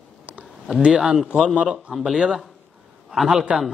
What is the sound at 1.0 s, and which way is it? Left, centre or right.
Speech, centre.